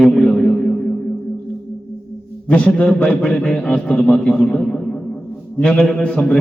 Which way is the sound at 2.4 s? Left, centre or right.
Left.